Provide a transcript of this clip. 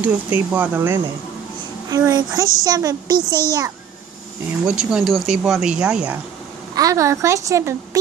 Do if they bother Lele? I'm going to crush them and beat them up. And what you gonna do if they bother Yaya? I'm going to crush them and beat.